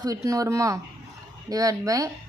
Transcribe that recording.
இட்னு வருமா? Divide by.